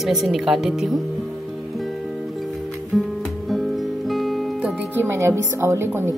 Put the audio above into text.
इसमें से निकाल लेती हूँ। तो देखिए मैंने अभी इस आंवले को